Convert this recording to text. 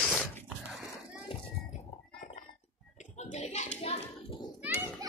I'm gonna get ya.